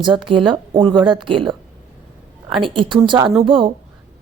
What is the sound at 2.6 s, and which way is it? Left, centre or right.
A woman's voice, centre.